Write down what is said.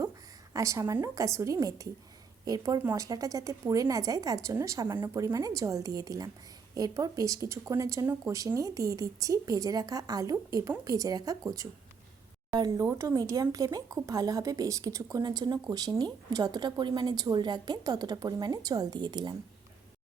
আর সামান্য কাসুরি মেথি। এরপর মশলাটা যাতে পুড়ে না যায় তার জন্য সামান্য পরিমাণে জল দিয়ে দিলাম। এরপর বেশ কিছুক্ষণের জন্য কষে নিয়ে দিয়ে দিচ্ছি ভেজে রাখা আলু এবং ভেজে রাখা কচু। আর low to medium ফ্লেমে খুব ভালোভাবে বেশ কিছুক্ষণের জন্য কষে নিয়ে যতটা পরিমাণে ঝোল রাখবেন ততটা পরিমাণে জল দিয়ে দিলাম।